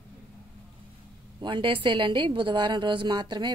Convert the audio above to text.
One day sale అండి, బుధవారం రోజు మాత్రమే.